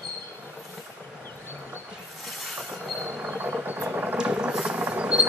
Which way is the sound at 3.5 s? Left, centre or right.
Right.